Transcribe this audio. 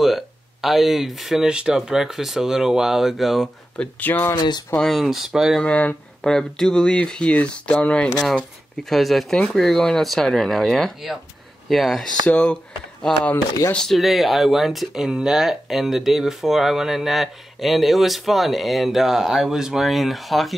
I finished up breakfast a little while ago, but John is playing Spider-Man, but I do believe he is done right now because I think we are going outside right now, yeah? Yep. Yeah, so yesterday I went in net, and the day before I went in net, and it was fun, and I was wearing hockey